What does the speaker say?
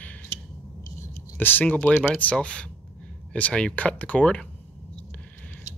The single blade by itself is how you cut the cord.